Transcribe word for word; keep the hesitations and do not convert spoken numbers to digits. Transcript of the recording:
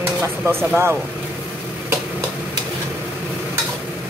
Masabaw-sabaw.